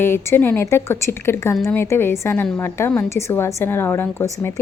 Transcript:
వేయచ్చు. నేనైతే చిటికెడు గంధం అయితే వేసాను అనమాట, మంచి సువాసన రావడం కోసం అయితే.